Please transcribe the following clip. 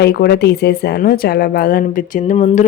అవి కూడా తీసేసాను. చాలా బాగా అనిపించింది. ముందు.